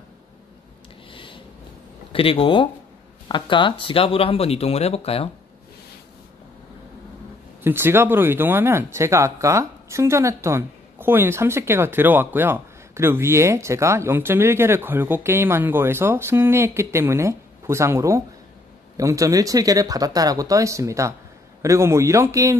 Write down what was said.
그리고 아까 지갑으로 한번 이동을 해볼까요? 지금 지갑으로 이동하면 제가 아까 충전했던 코인 30개가 들어왔고요. 그리고 위에 제가 0.1개를 걸고 게임한 거에서 승리했기 때문에 보상으로 0.17개를 받았다라고 떠 있습니다. 그리고 뭐 이런 게임